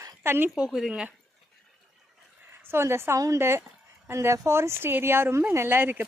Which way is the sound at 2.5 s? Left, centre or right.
Right.